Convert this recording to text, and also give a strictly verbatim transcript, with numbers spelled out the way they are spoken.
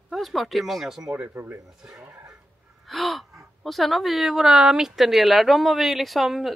Det var smart tips. Det är många som har det problemet. Och sen har vi ju våra mittendelar. De har vi ju liksom.